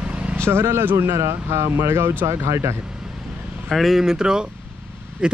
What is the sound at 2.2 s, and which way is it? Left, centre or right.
Speech, right.